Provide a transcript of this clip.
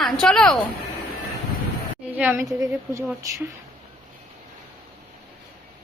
চলো। এই যে আমি এদিকে পুজো করছি।